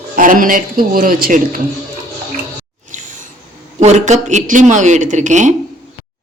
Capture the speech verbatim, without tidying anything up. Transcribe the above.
அரை மணி நேரத்துக்கு ஊற வச்சு எடுக்கலாம். ஒரு கப் இட்லி மாவு எடுத்திருக்கேன்.